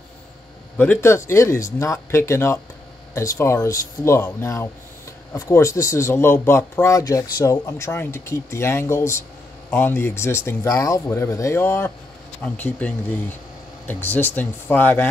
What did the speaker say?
But it is not picking up as far as flow. Now, of course, this is a low buck project, so I'm trying to keep the angles on the existing valve, whatever they are. I'm keeping the existing 5